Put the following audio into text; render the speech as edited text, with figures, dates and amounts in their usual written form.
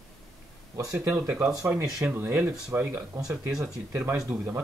Você tendo o teclado, você vai mexendo nele, você vai com certeza ter mais dúvida. Mas